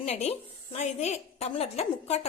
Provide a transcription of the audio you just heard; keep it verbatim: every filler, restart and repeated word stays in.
முன்னாடி நான் இதே டம்ளரில் முக்கால்.